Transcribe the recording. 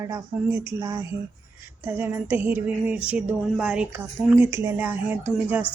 टाकून घेतला आहे. त्याच्यानंतर हिरवी मिरची 2 बारीक कापून घेतलेल्या आहे. तुम्ही जास्त.